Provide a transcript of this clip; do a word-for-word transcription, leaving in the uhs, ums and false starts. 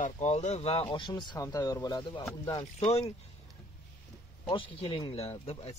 Qoldi va oshimiz ham tayyor bo'ladi va undan so'ng oshga kelinglar deb.